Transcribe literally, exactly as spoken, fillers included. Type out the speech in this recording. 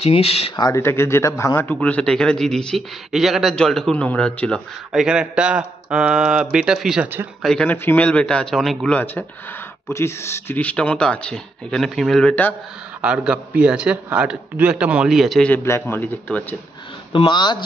জিনিস। আর এটাকে যেটা ভাঙা টুকরো সেটা এখানে দিয়ে দিয়েছি। এই জায়গাটার জলটা খুব নোংরা হচ্ছিলো। আর এখানে একটা বেটা ফিশ আছে, আর এখানে ফিমেল বেটা আছে, অনেকগুলো আছে, পঁচিশ তিরিশটা মতো আছে এখানে ফিমেল বেটা। আর গাপ্পি আছে, আর দু একটা মলি আছে, এই যে ব্ল্যাক মলি দেখতে পাচ্ছেন। তো মাছ।